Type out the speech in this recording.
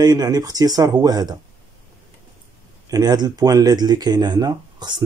يعني باختصار هو هذا، يعني هاد ال point LED اللي كاينه هنا خصنا.